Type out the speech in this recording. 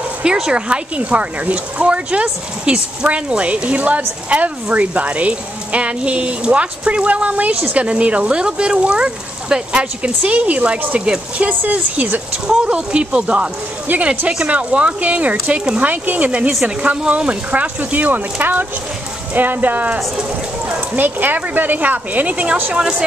Here's your hiking partner. He's gorgeous, he's friendly, he loves everybody, and he walks pretty well on leash. He's going to need a little bit of work, but as you can see, he likes to give kisses. He's a total people dog. You're going to take him out walking or take him hiking, and then he's going to come home and crash with you on the couch and make everybody happy. Anything else you want to say?